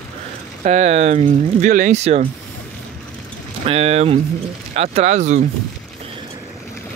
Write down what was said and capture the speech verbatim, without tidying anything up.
É, violência, é, atraso.